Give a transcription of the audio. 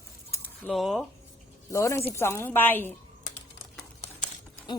โหล โหลหนึ่ง 12 ใบ